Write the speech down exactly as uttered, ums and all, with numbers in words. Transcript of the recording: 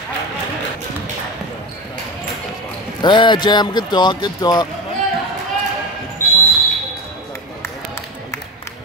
Hey, Jam, good thought, good thought.